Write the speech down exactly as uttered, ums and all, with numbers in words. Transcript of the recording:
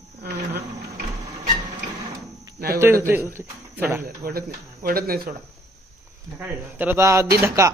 होतोय, होतोय, होतोय. सोडा. नाही, वडत नाही, वडत नाही, सोडा. तर आता आधी धक्का.